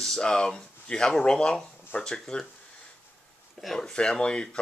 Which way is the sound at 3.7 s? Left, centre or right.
Centre.